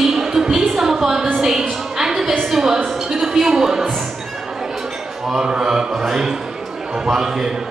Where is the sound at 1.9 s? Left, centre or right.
Centre.